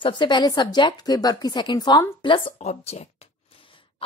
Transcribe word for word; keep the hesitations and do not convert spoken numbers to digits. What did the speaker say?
सबसे पहले सब्जेक्ट, फिर वर्ब की second form plus object.